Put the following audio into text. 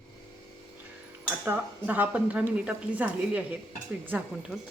आता 10-15 मिनिट आपली झालेली आहेत पीठ झाकून ठेवून.